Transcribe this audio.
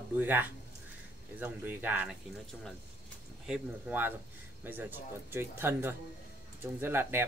Đuôi gà. Cái dòng đuôi gà này thì nói chung là hết mùa hoa rồi, bây giờ chỉ có chơi thân thôi, trông rất là đẹp.